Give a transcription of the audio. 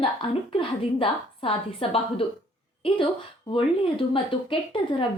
ಅನುಗ್ರಹದಿಂದ ಸಾಧಿಸಬಹುದು. ಇದು ಒಳ್ಳೆಯದು ಮತ್ತು ಕೆಟ್ಟದರ.